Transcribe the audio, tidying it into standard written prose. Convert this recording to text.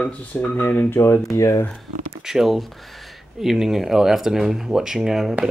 To sit in here and enjoy the chill evening or afternoon, watching a bit.